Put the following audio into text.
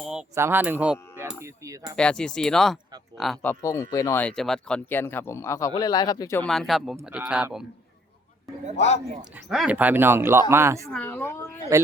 3516 844ครับ 844เนาะ ครับผม อ่ะประพงเปื่อยหน่อยจังหวัดขอนแก่นครับผมเอาขอบคุณหลายๆครับชมมานครับผมสวัสดีครับผม เดี๋ยวพาพี่น้องเลาะมา